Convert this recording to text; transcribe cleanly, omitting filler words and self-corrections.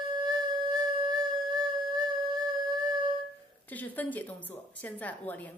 这是分解动作，现在我连。